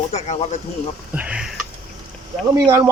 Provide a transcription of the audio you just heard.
จากการวัดไร่ทุ่งครับ แต่ก็มีงาน